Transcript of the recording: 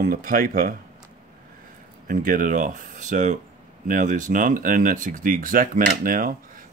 On the paper and get it off. So now there's none, and that's the exact mount now.